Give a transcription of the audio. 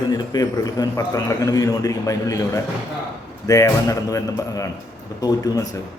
പേപ്പറുകളൊക്കെ പത്രങ്ങളൊക്കെ ഇങ്ങനെ വീണുകൊണ്ടിരിക്കുമ്പോൾ അതിനുള്ളിലൂടെ ദേവൻ നടന്നു വരുന്ന ഭാഗമാണ്. അപ്പോൾ തോറ്റു എന്ന് മനസ്സിലാവും.